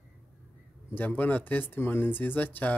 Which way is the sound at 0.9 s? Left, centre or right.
Left.